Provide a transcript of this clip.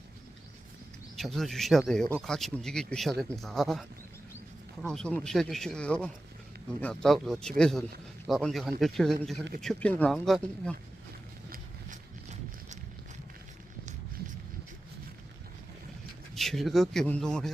젖어 주셔야 돼요. 같이 움직여 주셔야 됩니다. 바로 숨을 쉬어 주시고요. 눈이 왔다고도 집에서 나온 지 한 일주일 됐는지 그렇게 춥지는 않은 것 같네요. 즐겁게 운동을 해야.